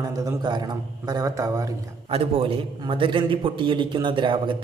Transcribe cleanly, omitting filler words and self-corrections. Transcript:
എന്നതും കാരണം ഫലവത്താവാറില്ല. അതുപോലെ മദഗ്രന്ഥി പൊട്ടിയൊലിക്കുന്ന ദ്രാവകത്തെ.